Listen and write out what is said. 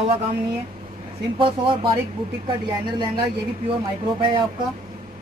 हुआ काम नहीं है। सिंपल सोवर बारीक बुटीक का डिजाइनर लहंगा, ये भी प्योर माइक्रो है आपका।